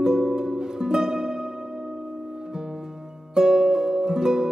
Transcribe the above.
(no speech)